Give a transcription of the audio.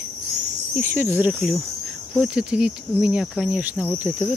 И все это взрыхлю. Вот этот вид у меня, конечно, вот это.